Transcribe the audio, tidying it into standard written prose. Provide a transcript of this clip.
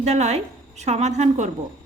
বিদ্যালয় সমাধান করব।